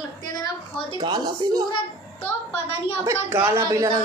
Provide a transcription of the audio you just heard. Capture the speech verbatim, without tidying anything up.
लगते हैं। अगर आप बहुत ही काला पीला? खूबसूरत तो पता नहीं आपका काला पीला।